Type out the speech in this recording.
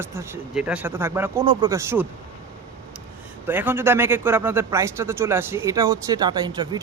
যেটার সাথে থাকবে না কোনো প্রকার সুদ। তো এখন যদি আমি এক এক করে আপনাদের প্রাইসটাতে চলে আসি, এটা হচ্ছে টাটা ইন্ট্রা।